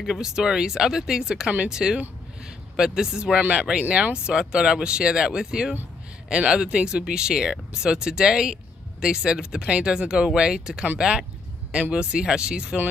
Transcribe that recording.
Caregiver Stories. Other things are coming too, but this is where I'm at right now, so I thought I would share that with you, and other things would be shared. So today, they said if the pain doesn't go away, to come back, and we'll see how she's feeling.